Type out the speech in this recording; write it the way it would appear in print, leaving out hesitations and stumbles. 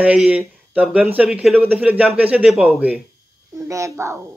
है ये, तो अब गन से भी खेलोगे तो फिर एग्जाम कैसे दे पाओगे? दे पाऊँ।